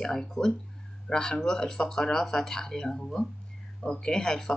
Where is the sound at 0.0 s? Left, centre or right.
Centre.